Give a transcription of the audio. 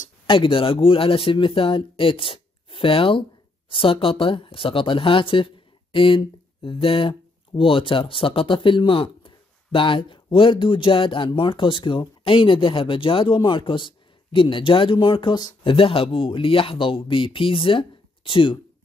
أقدر أقول على سبيل المثال it fell، سقط، سقط الهاتف، in the water، سقط في الماء. بعد، where do Jad and Marcos go؟ أين ذهب جاد وماركوس؟ قلنا جاد وماركوس ذهبوا ليحظوا ببيتزا to.